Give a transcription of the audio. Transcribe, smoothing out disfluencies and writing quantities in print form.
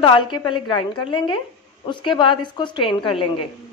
डाल के पहले ग्राइंड कर लेंगे, उसके बाद इसको स्ट्रेन कर लेंगे।